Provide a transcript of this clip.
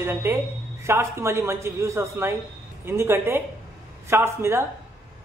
లేదంటే షార్ట్స్కి మళ్ళీ మంచి వ్యూస్ వస్తున్నాయి. ఎందుకంటే షార్ట్స్ మీద.